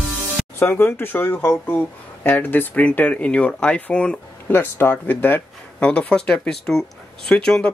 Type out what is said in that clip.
So I'm going to show you how to add this printer in your iPhone. Let's start with that. Now the first step is to switch on the